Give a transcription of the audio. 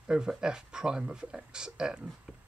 over f prime of xn.